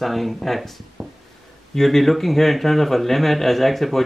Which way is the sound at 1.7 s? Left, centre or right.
Centre.